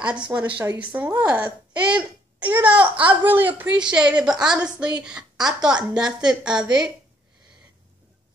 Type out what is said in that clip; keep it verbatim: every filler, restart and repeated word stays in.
I just want to show you some love. And, you know, I really appreciate it. But honestly, I thought nothing of it.